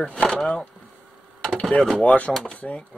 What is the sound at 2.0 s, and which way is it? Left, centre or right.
Speech, left.